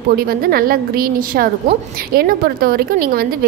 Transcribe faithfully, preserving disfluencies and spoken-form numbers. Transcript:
பொடி வந்து நல்லா க்ரீனிஷாக இருக்கும். என்னை பொறுத்த வரைக்கும் நீங்கள் வந்து.